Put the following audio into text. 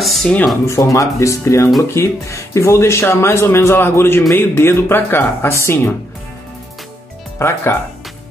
Assim, ó, no formato desse triângulo aqui, e vou deixar mais ou menos a largura de meio dedo para cá, assim, ó, para cá.